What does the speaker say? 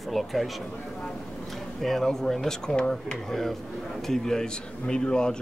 Location. And over in this corner, we have TVA's meteorological.